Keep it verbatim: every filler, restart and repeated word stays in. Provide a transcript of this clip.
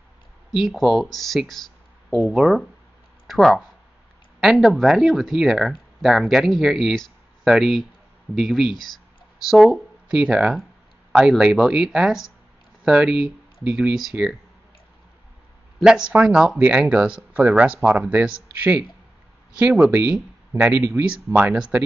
equals six over twelve. And the value of theta that I'm getting here is thirty degrees. So theta, I label it as thirty degrees here. Let's find out the angles for the rest part of this shape. Here will be ninety degrees minus thirty.